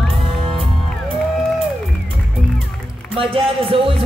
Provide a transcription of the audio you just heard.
My dad has always